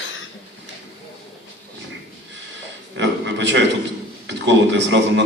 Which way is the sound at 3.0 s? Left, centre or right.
Right.